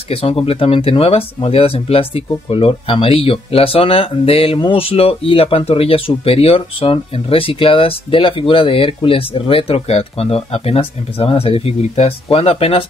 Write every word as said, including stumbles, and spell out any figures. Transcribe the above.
Que son completamente nuevas, moldeadas en plástico color amarillo. La zona del muslo y la pantorrilla superior son recicladas de la figura de Hércules RetroCat, cuando apenas empezaban a salir figuritas, cuando apenas